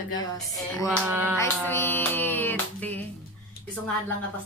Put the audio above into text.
Diyos. Wow. Ay, sweet. Isu nga lang nga.